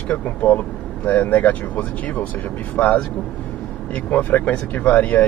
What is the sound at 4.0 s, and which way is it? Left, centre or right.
Speech, left.